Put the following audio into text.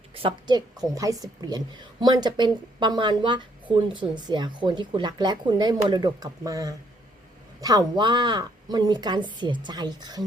Subject ของไพ่10เหรียญมันจะเป็นประมาณว่าคุณสูญเสียคนที่คุณรักและคุณได้มรดกกลับมา ถามว่ามันมีการเสียใจ